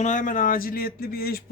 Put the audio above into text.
Buna hemen aciliyetli bir eş.